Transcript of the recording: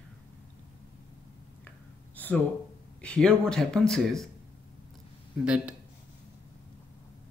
So here what happens is that